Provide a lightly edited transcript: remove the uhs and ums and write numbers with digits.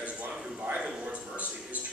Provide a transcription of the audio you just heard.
As one who by the Lord's mercy is